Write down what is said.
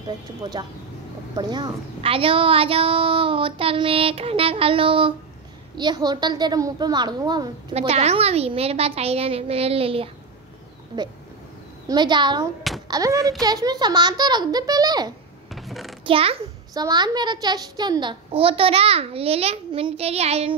चुप हो जा बढ़िया। आ जाओ आ जाओ, होटल में खाना खा लो। ये होटल तेरे मुंह पे मार दूंगा मैं। बताऊं अभी मेरे पास आयरन है, मैंने ले लिया। अबे मैं जा रहा हूँ। अबे मेरे चेस्ट में सामान तो रख दे पहले। क्या सामान मेरा चेस्ट के अंदर? वो तो रहा, ले ले, मैंने तेरी आयरन।